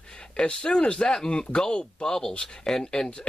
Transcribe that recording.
As soon as that gold bubbles and